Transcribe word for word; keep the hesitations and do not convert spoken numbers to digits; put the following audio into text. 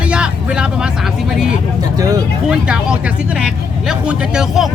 ระยะเวลาประมาณ สามสิบ นาที จะเจอ คุณจะออกจาก single track แล้วคุณจะเจอโคก